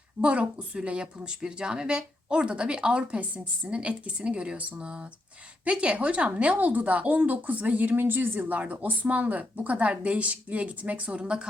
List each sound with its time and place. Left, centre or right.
0.2 s a woman's voice: right